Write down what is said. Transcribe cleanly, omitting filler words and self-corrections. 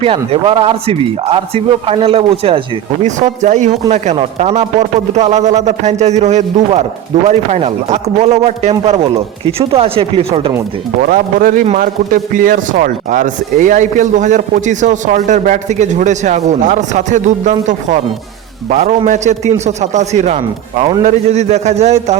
এবার আরসিবিও ফাইনালে বসে আছে। ভবিষ্যৎ যাই হোক না কেন, টানা পরপর দুটো আলাদা আলাদা ফ্র্যাঞ্চাইজির হয়ে দুবারই ফাইনাল। লাক বলো বা টেম্পার বলো, কিছু তো আছে ফিলিপ সল্টের মধ্যে। বরাবরেরই মারকুটে প্লেয়ার সল্ট, আর এই আইপিএল 2025-এও সল্টের ব্যাট থেকে ঝরেছে আগুন। তার সাথে দুর্দান্ত ফর্ম, 12 ম্যাচে 387 রান। বাউন্ডারি যদি দেখা যায় তাহলে।